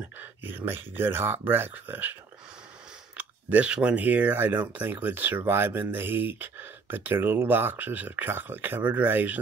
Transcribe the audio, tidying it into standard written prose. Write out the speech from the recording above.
You can make a good hot breakfast. This one here I don't think would survive in the heat, but they're little boxes of chocolate-covered raisins.